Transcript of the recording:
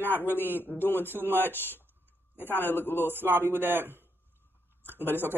Not really doing too much. They kind of look a little sloppy with that, but it's okay.